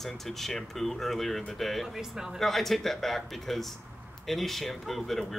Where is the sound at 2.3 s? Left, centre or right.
Centre.